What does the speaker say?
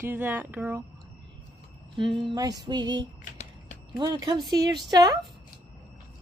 Do that, girl? My sweetie. You want to come see your stuff?